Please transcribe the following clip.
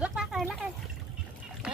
Lắc lắc đây, lắc đây.